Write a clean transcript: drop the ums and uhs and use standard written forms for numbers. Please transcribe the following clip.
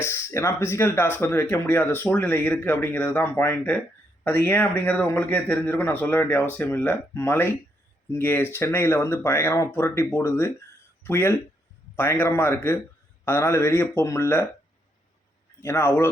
ஏன்னா physical task வந்து வைக்க முடியாத சூழ்நிலை இருக்குது அப்படிங்கிறது தான் பாயிண்ட்டு. அது ஏன் அப்படிங்கிறது உங்களுக்கே தெரிஞ்சிருக்கும், நான் சொல்ல வேண்டிய அவசியம் இல்லை. மழை இங்கே சென்னையில் வந்து பயங்கரமாக புரட்டி போடுது, புயல் பயங்கரமாக இருக்குது. அதனால் வெளியே போக முடியல. ஏன்னா அவ்வளோ.